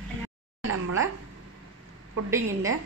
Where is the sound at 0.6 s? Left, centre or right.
Right.